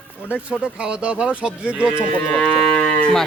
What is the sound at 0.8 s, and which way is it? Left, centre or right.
Speech, centre.